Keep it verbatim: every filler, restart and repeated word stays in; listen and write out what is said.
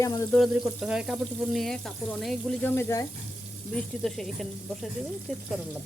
আমাদের দৌড়াদৌড়ি করতে হয় কাপড় চোপড় নিয়ে, কাপড় অনেকগুলি জমে যায়। বৃষ্টি তো সে এখানে বসাই দেবো, চেঞ্জ করার।